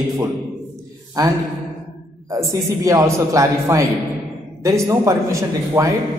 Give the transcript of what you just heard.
Faithful. And CCBI also clarified there is no permission required.